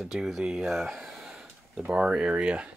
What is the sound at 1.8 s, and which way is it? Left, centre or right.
Speech, right.